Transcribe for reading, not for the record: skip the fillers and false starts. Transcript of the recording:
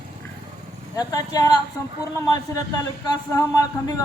याचा चेहरा संपूर्ण माळशिरस तालुका सह माळखांबी.